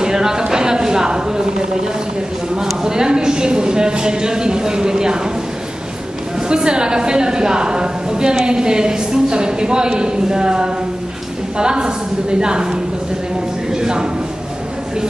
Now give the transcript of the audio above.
Era una cappella privata, quello che vedo agli altri che arrivano, ma no, potete anche uscire fuori, c'è il giardino, poi lo vediamo. Questa era la cappella privata, ovviamente distrutta perché poi il palazzo ha subito dei danni col terremoto dell'80. Quindi